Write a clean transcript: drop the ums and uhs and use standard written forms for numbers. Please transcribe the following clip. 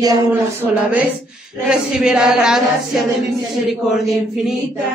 Una sola vez, recibirá gracia de mi misericordia infinita.